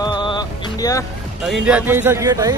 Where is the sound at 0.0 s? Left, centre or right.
Centre.